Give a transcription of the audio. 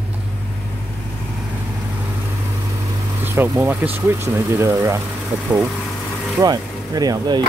Just felt more like a switch than they did a pull. Right, ready up, there you